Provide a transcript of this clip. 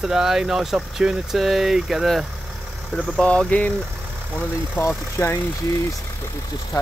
Today, nice opportunity, get a bit of a bargain. One of the part exchanges that we've just